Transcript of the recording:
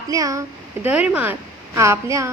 आपल्या धर्मात, आपल्या.